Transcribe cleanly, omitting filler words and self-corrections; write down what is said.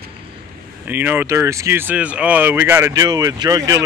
And you know what their excuse is? Oh, we got to deal with drug dealers.